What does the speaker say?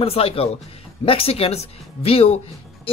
Cycle. Mexicans view.